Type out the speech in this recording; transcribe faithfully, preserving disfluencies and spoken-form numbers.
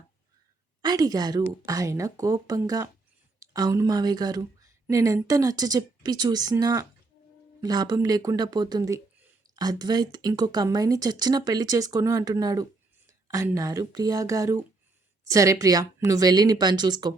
అడిగారు ఆయన కోపంగా. అవును మావయ్య గారు, నేనెంత నచ్చజెప్పి చూసినా లాభం లేకుండా పోతుంది. అద్వైత్ ఇంకొక అమ్మాయిని చచ్చినా పెళ్లి చేసుకోను అంటున్నాడు అన్నారు ప్రియా గారు. సరే ప్రియా, నువ్వు వెళ్ళి నీ పని చూసుకో.